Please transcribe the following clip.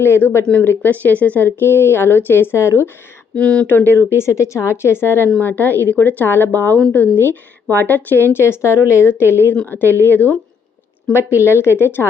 లేదు, బట్ మేము రిక్వెస్ట్ చేసేసరికి అలో చేశారు. 20 రూపీస్ అయితే ఛార్జ్ చేశారనమాట. ఇది కూడా చాలా బాగుంటుంది. వాటర్ చేంజ్ చేస్తారో లేదో తెలియదు, బట్ పిల్లలకైతే చాలా.